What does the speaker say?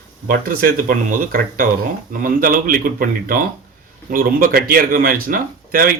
Butter சேர்த்து பண்ணும்போது கரெக்டாக வரும். நம்ம இந்த அளவுக்கு லிக்விட் பண்ணிட்டோம். உங்களுக்கு ரொம்ப கட்டியாக இருக்கிற மாதிரி இருந்துச்சுன்னா தேவைக்கு.